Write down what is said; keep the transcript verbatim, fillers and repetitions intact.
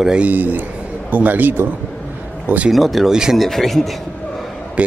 Por ahí un alguito, ¿no? O si no, te lo dicen de frente.